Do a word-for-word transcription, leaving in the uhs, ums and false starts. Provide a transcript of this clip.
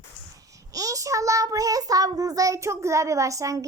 İnşallah bu hesabımıza çok güzel bir başlangıç.